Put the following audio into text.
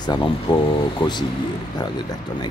Stava un po' così ieri, però gli ho detto non è